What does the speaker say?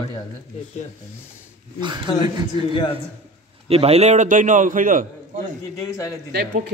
ए भाइलाई एउटा दही नखै त।